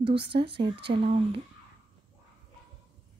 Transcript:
दूसरा सेट चलाऊंगी।